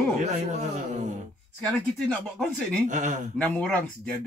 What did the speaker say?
Yelah. Sekarang kita nak buat konsert ni, enam orang sejadah.